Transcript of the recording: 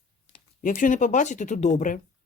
Якщо не побачите, то добре.